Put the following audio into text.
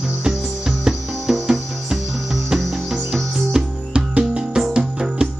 (no speech)